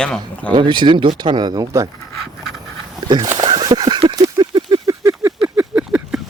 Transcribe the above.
Yemem. Oğlum hepsi dedim 4 tane zaten Oktay.